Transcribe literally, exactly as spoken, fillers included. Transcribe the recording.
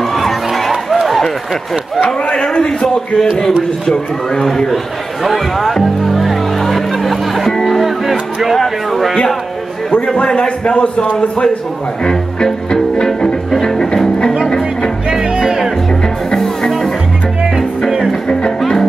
All right, everything's all good. Hey, we're just joking around here. No, we're not. We're just joking around. Yeah, we're gonna play a nice mellow song. Let's play this one quiet. Something we can dance to. Something we can dance to.